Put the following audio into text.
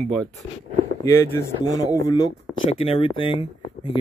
But yeah, just doing an overlook, checking everything, making